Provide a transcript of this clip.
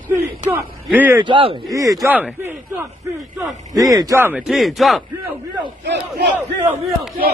ပြီးရင်ကြွမယ် ပြီးရင်ကြွမယ် ပြီးရင်ကြွမယ် ပြီးရင်ကြွမယ်။